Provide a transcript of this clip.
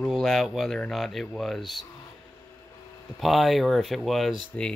Rule out whether or not it was the Pi or if it was the